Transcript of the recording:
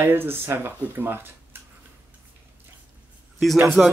Es ist einfach gut gemacht. Riesenauflage.